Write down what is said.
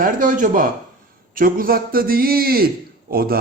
Nerede acaba? Çok uzakta değil. O da.